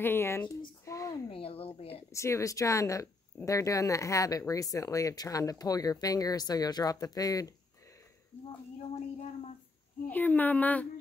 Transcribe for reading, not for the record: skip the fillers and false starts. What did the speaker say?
Hand. She was clawing me a little bit. She was trying to, they're doing that habit recently of trying to pull your fingers so you'll drop the food. You don't want to eat out of my hand. Here, Mama.